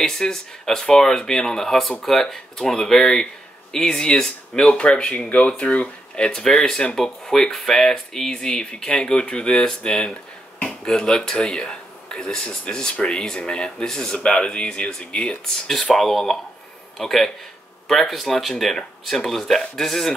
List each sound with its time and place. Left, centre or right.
0.0 s speech: centre